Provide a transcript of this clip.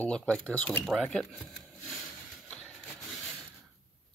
Look like this with a bracket.